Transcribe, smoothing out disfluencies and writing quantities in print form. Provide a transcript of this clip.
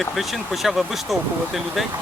Причин почала виштовхувати людей.